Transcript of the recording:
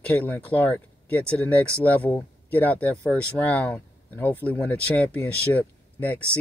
Caitlin Clark get to the next level, get out that first round, and hopefully win a championship next season.